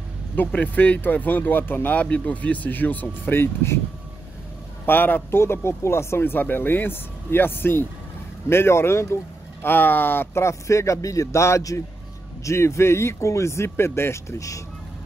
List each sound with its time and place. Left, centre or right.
0.4 s speech: left
2.0 s speech: centre; by 3.8 s left
4.8 s speech: left
5.4 s a man's voice: left
9.7 s speech: left
10.4 s a man's voice: left